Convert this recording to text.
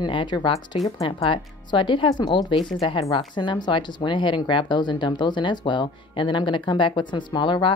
And add your rocks to your plant pot. So I did have some old vases that had rocks in them, so I just went ahead and grabbed those and dumped those in as well. And then I'm going to come back with some smaller rocks.